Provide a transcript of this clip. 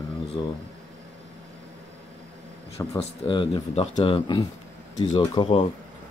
Also ich habe fast den Verdacht, dieser Kocher